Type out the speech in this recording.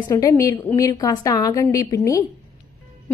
మీరు కాస్త ఆగండి పిన్ని.